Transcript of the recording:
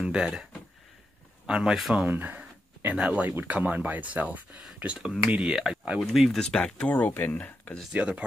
In bed on my phone, and that light would come on by itself. Just immediate. I would leave this back door open because it's the other part.